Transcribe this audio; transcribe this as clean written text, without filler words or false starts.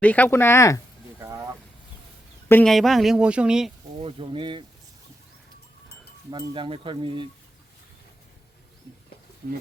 ดีครับคุณอา สวัสดีครับ เป็นไงบ้างเลี้ยงวัวช่วงนี้ โอ้ช่วงนี้ มันยังไม่ค่อยมี